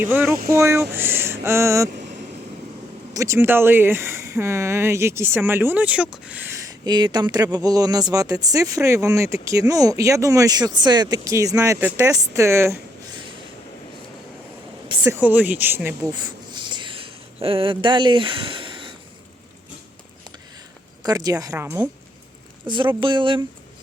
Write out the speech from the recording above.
Лівою рукою. Потім дали якийсь малюночок, і там треба було назвати цифри. Вони такі, ну, я думаю, що це такий, знаєте, тест психологічний був. Далі кардіограму зробили.